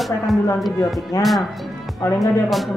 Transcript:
Selesaikan dulu antibiotiknya. Paling nggak dia konsumsi.